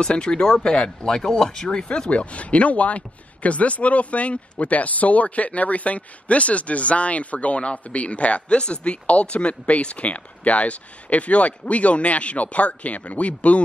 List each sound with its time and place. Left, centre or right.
0.1 s speech: left
0.7 s speech: left
1.9 s speech: left